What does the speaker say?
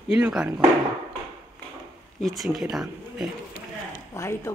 일로 가는 거예요. 2층 계단. 네.